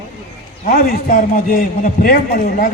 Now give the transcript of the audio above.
આ વિસ્તારમાં જે મને પ્રેમ મળ્યો.